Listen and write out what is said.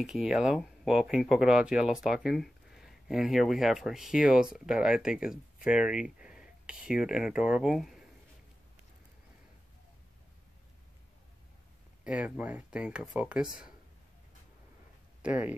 Pink and yellow. Well, pink polka dots, yellow stocking. And here we have her heels that I think is very cute and adorable. If my thing could focus. There you